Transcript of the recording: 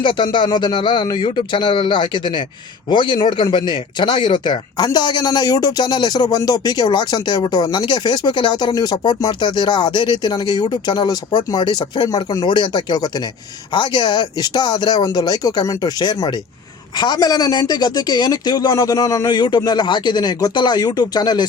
ತಂದ ಅನ್ನೋದನ್ನೆಲ್ಲ ನಾನು ಯೂಟ್ಯೂಬ್ ಚಾನಲಲ್ಲಿ ಹಾಕಿದ್ದೇನೆ, ಹೋಗಿ ನೋಡ್ಕೊಂಡು ಬನ್ನಿ, ಚೆನ್ನಾಗಿರುತ್ತೆ. ಅಂದ ಹಾಗೆ ನನ್ನ ಯೂಟ್ಯೂಬ್ ಚಾನಲ್ ಹೆಸರು ಬಂದು PK vlogs ಅಂತ ಹೇಳ್ಬಿಟ್ಟು. ನನಗೆ ಫೇಸ್ಬುಕ್ಕಲ್ಲಿ ಯಾವ ಥರ ನೀವು ಸಪೋರ್ಟ್ ಮಾಡ್ತಾ ಇದ್ದೀರಾ, ಅದೇ ರೀತಿ ನನಗೆ YouTube channel support ಮಾಡಿ, ಸಬ್ಸ್ಕ್ರೈಬ್ ಮಾಡ್ಕೊಂಡು ನೋಡಿ ಅಂತ ಕೇಳ್ಕೊತೀನಿ. ಹಾಗೆ ಇಷ್ಟ ಆದರೆ ಒಂದು like, comment, share ಮಾಡಿ. ಆಮೇಲೆ ನನ್ನ ಹೆಂಡತಿ ಗದ್ದಕ್ಕೆ ಏನಕ್ಕೆ ತೀವ್ಲು ಅನ್ನೋದನ್ನು ನಾನು ಯೂಟ್ಯೂಬ್ನಲ್ಲಿ ಹಾಕಿದ್ದೀನಿ, ಗೊತ್ತಲ್ಲ ಯೂಟ್ಯೂಬ್ ಚಾನಲ್.